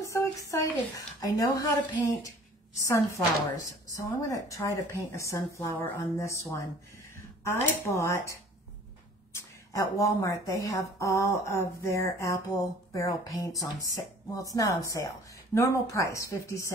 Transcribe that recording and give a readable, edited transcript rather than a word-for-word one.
So excited. I know how to paint sunflowers, so I'm going to try to paint a sunflower on this one. I bought at Walmart, they have all of their Apple barrel paints on sale. Well, it's not on sale. Normal price, 50 cents.